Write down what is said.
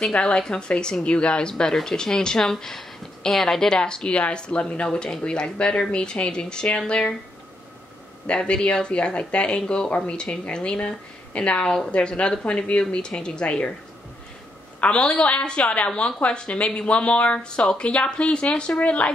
Think I like him facing you guys better to change him. And I did ask you guys to let me know which angle you like better, me changing Chandler, that video, if you guys like that angle, or me changing Eileena. And now there's another point of view, me changing Zaire. I'm only gonna ask y'all that one question, maybe one more. So can y'all please answer it? Like,